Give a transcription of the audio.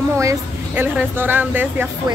Cómo es el restaurante desde afuera.